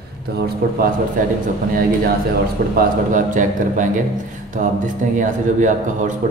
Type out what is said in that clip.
तो hotspot password settings open आएगी, जहाँ से हॉटस्पॉट पासवर्ड को आप चेक कर पाएंगे। तो आप देखते हैं कि यहाँ से जो भी आपका हॉटस्पॉट।